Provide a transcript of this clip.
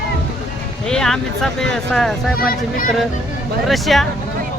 हे अमित साहेबांचे मित्र रशिया.